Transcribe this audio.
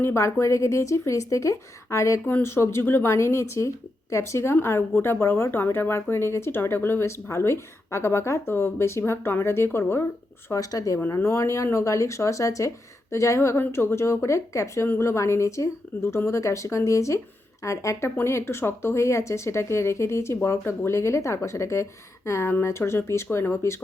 বার করে রেখে দিয়েছি ফ্রিজ থেকে। আর এখন সবজিগুলো বানিয়ে নিয়েছি, ক্যাপসিকাম আর গোটা বড় বড় টমেটো বার করে নিয়ে গেছি। টমেটোগুলো বেশ ভালোই পাকা পাকা, তো বেশিরভাগ টমেটো দিয়ে করবো, সসটা দেবো না। No onion no garlic sauce আছে। তো যাই হোক, এখন চৌকো চৌকো করে ক্যাপসিকামগুলো বানিয়ে নিয়েছি। দুটো মতো ক্যাপসিকাম দিয়েছি, আর একটা পনির একটু শক্ত হয়ে যাচ্ছে, সেটাকে রেখে দিয়েছি। বরফটা গলে গেলে তারপর সেটাকে ছোটো ছোটো পিস করে নেবো। পিস।